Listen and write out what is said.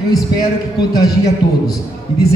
Eu espero que contagie a todos. E dizer